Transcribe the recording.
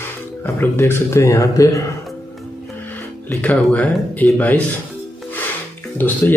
आप लोग देख सकते हैं यहाँ पे लिखा हुआ है A22। दोस्तों।